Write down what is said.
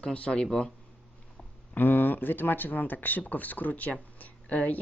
Konsoli, bo wytłumaczę wam tak szybko w skrócie.